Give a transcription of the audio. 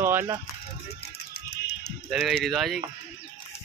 वाला। चलेगा, ये तो आ जाएगी।